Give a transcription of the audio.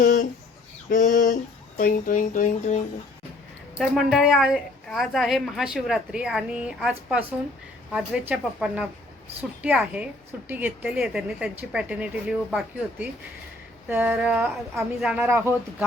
Toing toing toing toing. तर मंडळी, आज आहे महाशिवरात्री आणि आजपासून अद्वैतच्या पप्पांना सुट्टी आहे. सुट्टी घेतलेली आहे त्यांनी, त्यांची पॅटर्निटी लिव्ह बाकी होती. तर आम्ही जाणार आहोत.